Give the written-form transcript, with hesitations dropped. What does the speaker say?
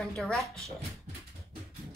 Direction.